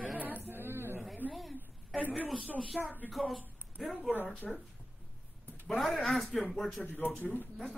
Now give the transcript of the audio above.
Amen. And they were so shocked because they don't go to our church. But I didn't ask them where church you go to. That's